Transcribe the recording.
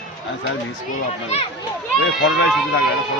আমি sir miss করবো আপনাকে। ওই ফটোটাই শুধু থাকবে।